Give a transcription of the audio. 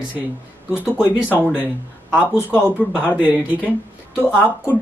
से। दोस्तों कोई भी साउंड है आप उसको आउटपुट बाहर दे रहे हैं, ठीक है, तो आपको।